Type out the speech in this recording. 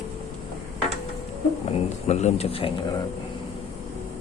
มันเริ่มจะแข็งแล้วนะครับ